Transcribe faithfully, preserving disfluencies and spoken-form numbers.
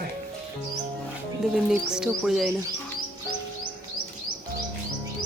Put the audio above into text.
দেখবে নেক্সটও পড়ে যায় না।